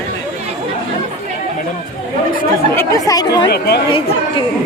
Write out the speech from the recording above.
একটু সাইড হন।